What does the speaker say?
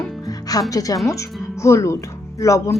Half চা চামচ হলুদ। লবণ।